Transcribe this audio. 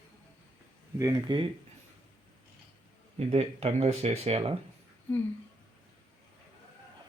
దీనికి ఇదే టంగస్ వేసేయాలా.